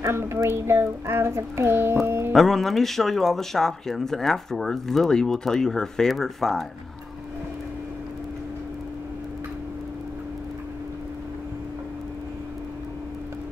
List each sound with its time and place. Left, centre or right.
0.0 s child singing: right
2.3 s speech: centre